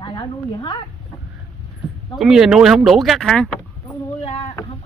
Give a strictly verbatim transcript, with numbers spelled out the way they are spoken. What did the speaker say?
Trời ơi, nuôi gì hết. Cũng như nuôi không đủ cắt hả? Tôi nuôi không.